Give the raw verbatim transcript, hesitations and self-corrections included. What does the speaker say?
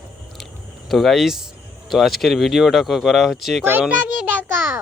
তো গাইস, তো আজকের ভিডিওটা করা হচ্ছে কারণ দেখাও।